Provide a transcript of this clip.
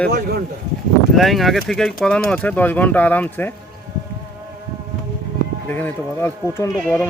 10 ঘন্টা ফ্লাইং আগে থেকেই করানো আছে, 10 ঘন্টা আরামসে দেখে নিতে পারো। আর প্রচণ্ড গরম।